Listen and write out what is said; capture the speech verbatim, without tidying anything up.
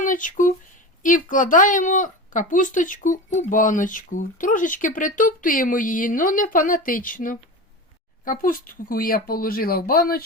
Баночку і вкладаємо капусточку у баночку. Трошечки притоптуємо її, але не фанатично. Капустку я положила в баночку.